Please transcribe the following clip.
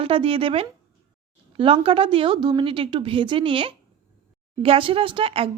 দিয়ে দেবেন। লঙ্কাটা দিয়েও 2 মিনিট একটু ভেজে নিয়ে গ্যাসের আঁচটা।